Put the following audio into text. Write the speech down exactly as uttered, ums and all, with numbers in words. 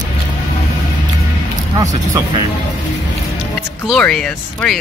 Honestly, it's just okay. It's glorious. What are you?